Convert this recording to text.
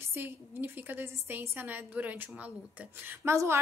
Significa desistência, né, durante uma luta. Mas o